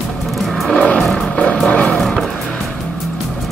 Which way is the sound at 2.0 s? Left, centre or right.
Centre.